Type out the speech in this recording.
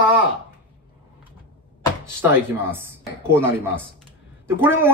あ、下行きます。こうなります。で、これも